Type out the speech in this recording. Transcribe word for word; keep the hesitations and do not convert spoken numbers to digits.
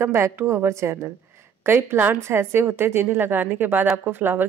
Welcome back to our channel. कई plants ऐसे होते हैं जिन्हें लगाने के बाद आपको फ्लावर।